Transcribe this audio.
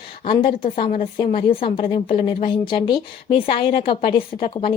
అందరితో సామరస్యం మరియు సంప్రదింపులు నిర్వహించండి. మీ శారీరక పరిస్థితులకు పని.